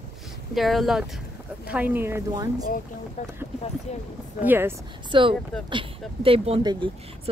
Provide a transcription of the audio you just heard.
There are a lot of tiny red ones. Oh, can we pass here? Yes, so they bondegi. So.